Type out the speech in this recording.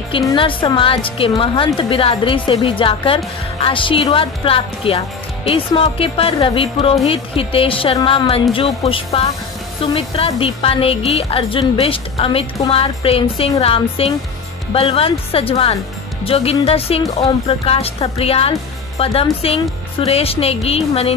किन्नर समाज के महंत बिरादरी से भी जाकर आशीर्वाद प्राप्त किया। इस मौके पर रवि पुरोहित, हितेश शर्मा, मंजू, पुष्पा, सुमित्रा, दीपा नेगी, अर्जुन बिष्ट, अमित कुमार, प्रेम सिंह, राम सिंह, बलवंत सजवान, जोगिंदर सिंह, ओम प्रकाश थपरियाल, पदम सिंह, सुरेश नेगी,